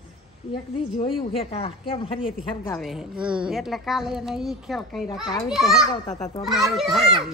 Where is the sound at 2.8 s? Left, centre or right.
Centre.